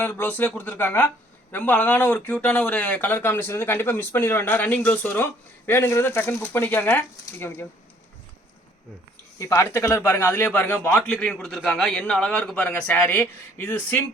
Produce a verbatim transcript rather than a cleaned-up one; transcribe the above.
ப்ளவுஸ்லேயே கொடுத்துருக்காங்க. ரொம்ப அழகான ஒரு க்யூட்டான ஒரு கலர் காம்பினேஷன் வந்து கண்டிப்பாக மிஸ் பண்ணிட வேண்டாம். ரன்னிங் ப்ளவுஸ் வரும். வேணுங்கிறத டக்குன்னு புக் பண்ணிக்கோங்க. ஓகே ஓகே இப்போ அடுத்த கலர் பாருங்க. அதுலயே பாருங்க, பாட்டில் கிரீன் கொடுத்துருக்காங்க. என்ன அழகா இருக்கு பாருங்க saree. இது சிம்பிள்.